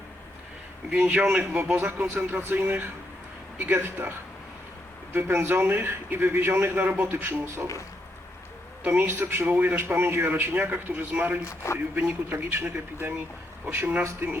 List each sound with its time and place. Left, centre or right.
0.9 s a man's voice: centre; by 7.7 s right
8.8 s a man's voice: right
11.4 s speech: left
11.9 s a man's voice: right